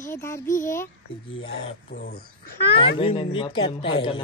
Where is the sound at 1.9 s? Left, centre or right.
Left.